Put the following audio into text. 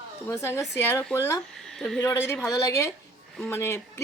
তোমাদের সঙ্গে শেয়ারও করলাম। তো ভিডিওটা যদি ভালো লাগে মানে।